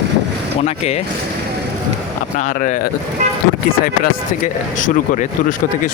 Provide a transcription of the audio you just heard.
ওনাকে আপনার তুর্কি সাইপ্রাস থেকে শুরু করে, তুরস্ক থেকে।